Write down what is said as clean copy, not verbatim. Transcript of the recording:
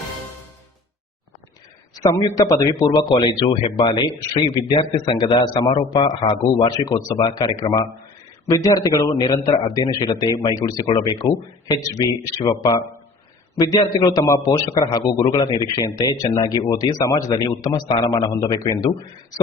ಸಂಯುಕ್ತ ಪದವಿ ಪೂರ್ವ ಕಾಲೇಜು ಹೆಬ್ಬಾಲೆ ಶ್ರೀ ವಿದ್ಯಾರ್ಥಿ ಸಂಘದ ಸಮಾರೋಪ ಹಾಗೂ ವಾರ್ಷಿಕೋತ್ಸವ ಕಾರ್ಯಕ್ರಮ. ವಿದ್ಯಾರ್ಥಿಗಳು ನಿರಂತರ ಅಧ್ಯಯನಶೀಲತೆ ಮೈಗೂಡಿಸಿಕೊಳ್ಳಬೇಕು: ಎಚ್.ವಿ. ಶಿವಪ್ಪ. ವಿದ್ಯಾರ್ಥಿಗಳು ತಮ್ಮ ಪೋಷಕರ ಹಾಗೂ ಗುರುಗಳ ನಿರೀಕ್ಷೆಯಂತೆ ಚೆನ್ನಾಗಿ ಓದಿ ಸಮಾಜದಲ್ಲಿ ಉತ್ತಮ ಸ್ಥಾನಮಾನ ಹೊಂದಬೇಕು ಎಂದು.